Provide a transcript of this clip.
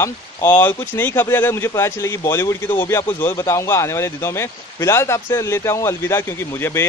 और कुछ नई खबरें अगर मुझे पता चलेगी बॉलीवुड की तो वो भी आपको ज़रूर बताऊंगा आने वाले दिनों में। फिलहाल तो आपसे लेता हूँ अलविदा, क्योंकि मुझे भी।